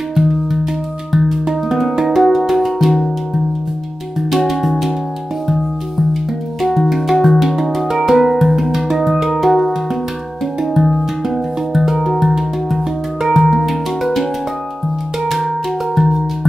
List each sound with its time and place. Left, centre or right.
0.1 s music: centre
4.3 s music: centre
6.6 s music: centre
15.2 s music: centre